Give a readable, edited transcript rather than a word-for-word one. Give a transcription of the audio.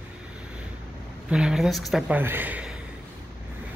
Pero la verdad es que está padre.